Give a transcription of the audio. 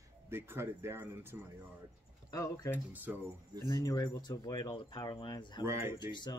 They cut it down into my yard. Oh, okay. And so, and then you were able to avoid all the power lines. Right.